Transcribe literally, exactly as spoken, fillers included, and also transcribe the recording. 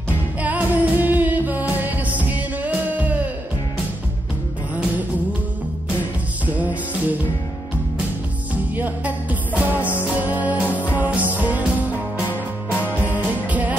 Jeg behøver ikke at skinne, brænde ud blandt de største. Siger, at det første, der forsvinder, er en.